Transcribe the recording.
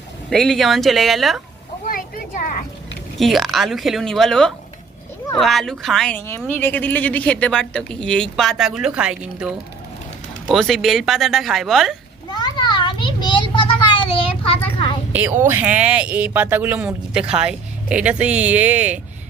দেখলি কেমন চলে গেল? ও একটু যায়। কি আলু খেলুনি বলো? ও আলু খায়নি, এমনি রেখে দিলে যদি খেতে পারতো কি। এই পাতাগুলো খায় কিন্তু ও, সেই বেল পাতাটা খায় বল। না না, আমি বেল পাতা খাই রে, পাতা খাই। ও হ্যাঁ, এই পাতাগুলো মুরগিতে খায়। এটা সেই ইয়ে।